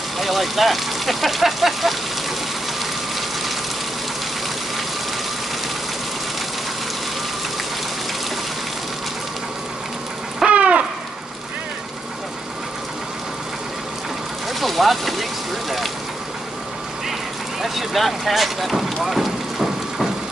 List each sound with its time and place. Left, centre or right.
0.2 s speech: centre
10.4 s owl: right
14.6 s a sound: centre
17.6 s vehicle: centre